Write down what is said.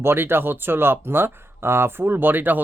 বডিটা হচ্ছে হলো আপনার ফুল বডিটা।